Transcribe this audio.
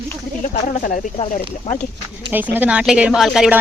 കവറുള്ള സ്ഥലമാണ്. ഇത് അവിടെ അവിടെ മാറിക്കേ. നിങ്ങൾക്ക് നാട്ടിലേക്ക് വരുമ്പോൾ ആൾക്കാർ ഇവിടെ.